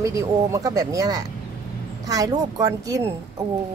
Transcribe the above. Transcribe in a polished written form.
วิดีโอมันก็แบบนี้แหละ ถ่ายรูปก่อนกิน โอ้